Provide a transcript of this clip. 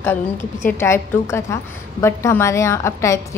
Colony के पीछे type 2 का था, बट हमारे यहाँ अब टाइप 3।